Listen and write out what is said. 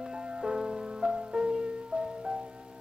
(no speech)